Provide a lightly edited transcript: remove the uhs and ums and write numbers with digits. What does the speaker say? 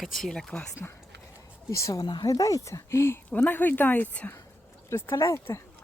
Качеля класна. І що, вона гойдається? Вона гойдається. Представляєте?